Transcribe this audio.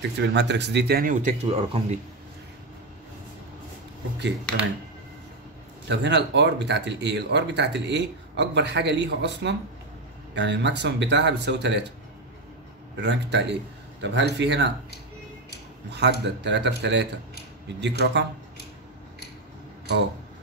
تكتب ال matrix دي تاني وتكتب الأرقام دي. Okay تمام. طب هنا ال R بتاعت ال A، ال R بتاعت ال A أكبر حاجة ليها أصلا، يعني ال maximum بتاعها بتساوي 3، ال rank بتاع ال A. طب هل في هنا محدد 3 في 3 يديك رقم؟ آه.